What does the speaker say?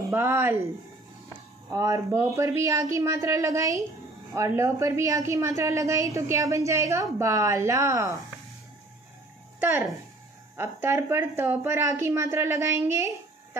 बाल। और ब पर भी आ की मात्रा लगाई और ल पर भी आ की मात्रा लगाई तो क्या बन जाएगा? बाला। तर। अब तर पर त पर आ की मात्रा लगाएंगे।